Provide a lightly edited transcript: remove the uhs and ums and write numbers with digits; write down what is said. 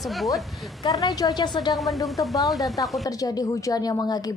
Tersebut karena cuaca sedang mendung tebal dan takut terjadi hujan yang mengakibatkan.